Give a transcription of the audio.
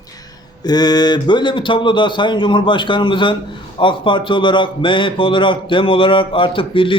Böyle bir tabloda Sayın Cumhurbaşkanımızın AK Parti olarak, MHP olarak, DEM olarak artık birlik